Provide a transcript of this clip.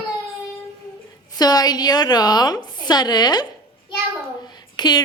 Söylüyorum. Sarı, Yellow.